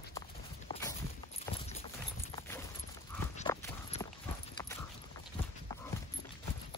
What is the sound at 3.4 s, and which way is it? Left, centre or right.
Clip-clop, centre.